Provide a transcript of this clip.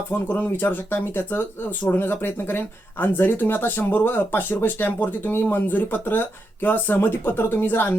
Phone करून विचारू शकता, मी त्याचं सोडवण्याचा प्रयत्न करेन. आणि जरी तुम्ही आता 100 500 रुपये स्टॅम्पवरती तुम्ही मंजुरीपत्र किंवा सहमतीपत्र तुम्ही जर